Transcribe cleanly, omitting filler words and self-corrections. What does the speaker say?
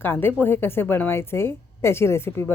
कांदे पोहे कसे बनवायचे त्याची रेसिपी.